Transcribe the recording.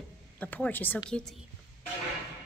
The porch is so cutesy.